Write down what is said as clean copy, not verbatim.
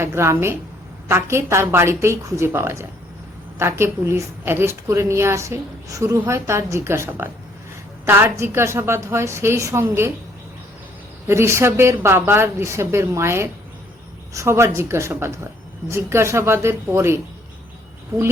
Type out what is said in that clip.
গ্রামে তাকে তার বাড়িতেই খুঁজে পাওয়া যায়। তাকে পুলিশ অ্যারেস্ট করে নিয়ে আসে। শুরু হয় তার জিজ্ঞাসাবাদ। তার জিজ্ঞাসাবাদ হয়, সেই সঙ্গে ঋষভের বাবার, ঋষভের মায়ের সবার জিজ্ঞাসাবাদ হয়। জিজ্ঞাসাবাদের পরে পুলিশ।